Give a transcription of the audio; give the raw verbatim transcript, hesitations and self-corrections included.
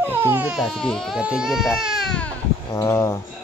Kagatin kita. Sige, kagatin kita. Oh.